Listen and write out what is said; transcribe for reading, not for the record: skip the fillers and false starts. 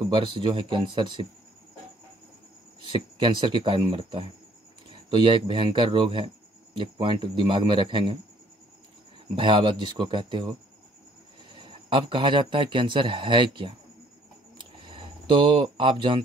वर्ष जो है कैंसर के कारण मरता है। तो यह एक भयंकर रोग है, एक पॉइंट दिमाग में रखेंगे, भयावह जिसको कहते हो। अब कहा जाता है कैंसर है क्या, तो आप जानते।